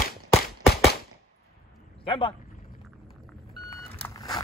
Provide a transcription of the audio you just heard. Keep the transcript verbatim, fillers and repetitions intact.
Stand by.